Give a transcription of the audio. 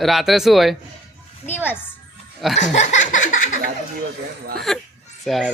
રાત્રે શું હોય? દિવસ. રાત દિવસ એમ, વાહ. સારું.